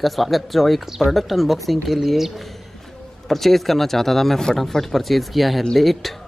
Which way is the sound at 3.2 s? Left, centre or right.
Centre.